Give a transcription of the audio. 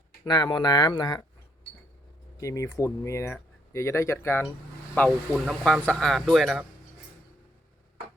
หน้าหม้อน้ำนะฮะ ที่มีฝุ่นมีนะฮะเดี๋ยวจะได้จัดการเป่าฝุ่นทำความสะอาดด้วยนะครับ